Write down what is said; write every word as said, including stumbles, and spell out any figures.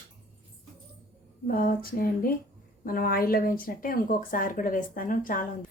బాగా వచ్చినాయండి. మనం ఆయిల్లో వేయించినట్టే ఇంకొకసారి కూడా వేస్తాను. చాలా ఉంది.